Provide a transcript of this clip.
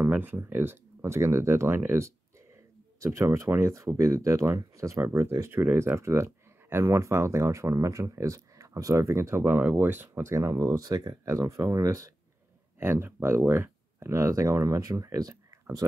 To mention is, once again, the deadline is September 20th will be the deadline, since my birthday is 2 days after that. And one final thing I just want to mention is, I'm sorry if you can tell by my voice, once again, I'm a little sick as I'm filming this. And by the way, another thing I want to mention is, I'm sorry.